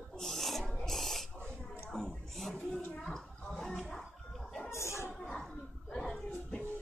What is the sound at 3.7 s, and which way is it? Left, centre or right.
Music, centre.